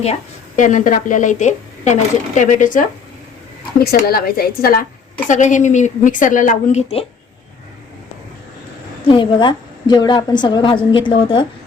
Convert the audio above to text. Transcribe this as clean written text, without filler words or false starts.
घ्या. त्यानंतर आपल्याला इथे टमॅटोचं मिक्सरला लावायचं आहे. चला, ते सगळं हे मी मिक्सरला लावून घेते. हे बघा, जेवढं आपण सगळं भाजून घेतलं होतं.